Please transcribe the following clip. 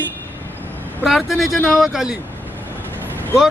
प्रार्थनेच्या नावाखाली.